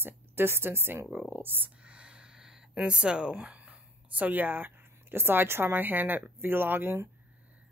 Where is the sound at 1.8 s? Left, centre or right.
Centre.